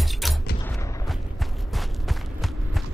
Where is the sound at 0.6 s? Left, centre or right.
Centre.